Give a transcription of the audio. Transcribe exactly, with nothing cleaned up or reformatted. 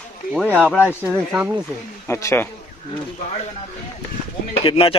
वही हावड़ा स्टेशन सामने से। अच्छा, कितना?